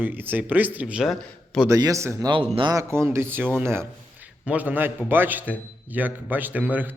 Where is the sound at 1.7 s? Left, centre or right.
Right.